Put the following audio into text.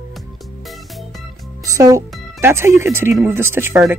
So that's how you continue to move the stitch vertically.